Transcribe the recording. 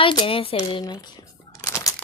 Mavi de en sevdiğim renk.